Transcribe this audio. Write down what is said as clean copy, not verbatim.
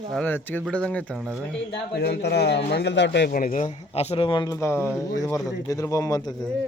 ಅಲ್ಲ, ಹೆಚ್ಚಿಗೆ ಬಿಡೋದಂಗೆ ಐತೆ ಅಣ್ಣ ಅದು. ಇದೊಂಥರ ಮಂಡಲದ ಟೈಪ್ ಅಣ್ಣ ಇದು. ಹಸಿರು ಮಂಡಲದ ಇದು ಬರ್ತದೆ, ಬಿದಿರು ಬೊಂಬ ಅಂತ ಇದು.